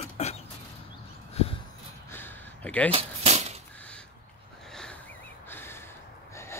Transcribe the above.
Alright guys.